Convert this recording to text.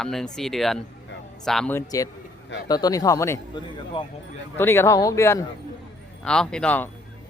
31 4 เดือน ครับ 37,000 ครับ ตัวนี้ท้องมั้นี่ ตัวนี้ก็ท้อง6 เดือน ตัวนี้ก็ท้อง6 เดือน เอาพี่น้อง